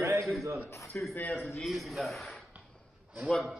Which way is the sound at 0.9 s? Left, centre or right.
Centre.